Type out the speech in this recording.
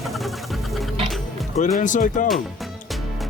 Kuya Renzo, ikaw.